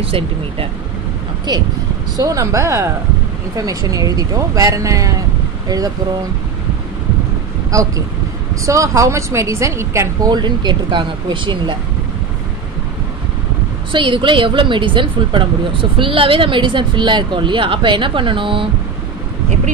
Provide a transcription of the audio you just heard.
Centimeter. Okay, so நம்ம information எழுதிட்டோம். வேற என்ன எழுத போகிறோம்? Okay, so how much medicine it can ஹோல்டுன்னு கேட்டிருக்காங்க கொஷினில். ஸோ இதுக்குள்ளே எவ்வளோ மெடிசன் ஃபுல் பண்ண முடியும்? ஸோ ஃபுல்லாகவே இந்த மெடிசன் ஃபில்லாக இருக்கும் இல்லையா? அப்போ என்ன பண்ணணும்? எப்படி?